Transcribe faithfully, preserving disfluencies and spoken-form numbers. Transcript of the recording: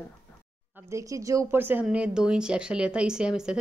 अब देखिए जो ऊपर से हमने दो इंच एक्स्ट्रा लिया था इसे हम इस तरह से।